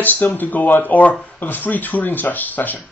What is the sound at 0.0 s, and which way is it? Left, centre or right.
Speech, left.